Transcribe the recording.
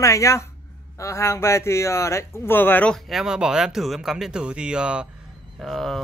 Này nhá, hàng về thì đấy cũng vừa về thôi. Em bỏ ra em thử, em cắm điện thử thì.